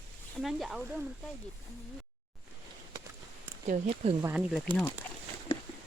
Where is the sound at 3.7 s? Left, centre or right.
Right.